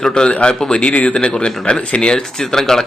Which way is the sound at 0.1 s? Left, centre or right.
Left.